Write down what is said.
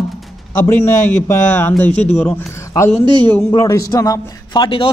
அப்படின்னு இப்போ அந்த விஷயத்துக்கு வரும். அது வந்து உங்களோட இஷ்டம் தான். 40,000.